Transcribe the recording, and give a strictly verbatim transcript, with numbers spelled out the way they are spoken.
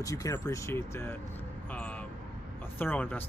But you can appreciate that um, a thorough investigation.